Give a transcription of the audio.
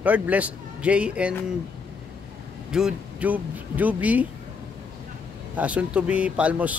Lord bless J and Juby, soon to be Palmos.